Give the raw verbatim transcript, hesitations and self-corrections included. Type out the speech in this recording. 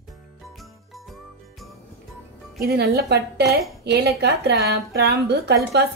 இது நல்ல பட்டை, ஏலக்காய், கிராம்பு, கல்பாசி.